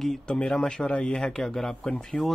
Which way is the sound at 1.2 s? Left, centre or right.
Centre.